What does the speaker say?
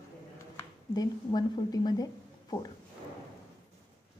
Then 140मध्ये 4.